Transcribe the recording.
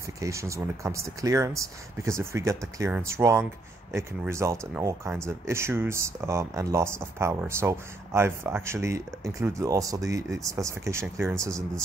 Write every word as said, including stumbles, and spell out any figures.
Specifications when it comes to clearance, because if we get the clearance wrong, it can result in all kinds of issues um, and loss of power. So I've actually included also the specification clearances in the